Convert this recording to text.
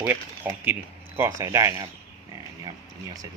เวฟของกินก็ใส่ได้นะครับนี่ครับนี่ใส่